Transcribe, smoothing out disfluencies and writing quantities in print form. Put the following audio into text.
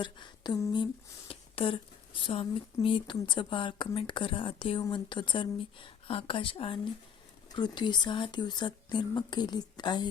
तुम्ही तर स्वामी मी तुमचं बाळ कमेंट करा. देव म्हणतो, जर मी आकाश आणि पृथ्वी 6 दिवसात निर्माण केली आहे.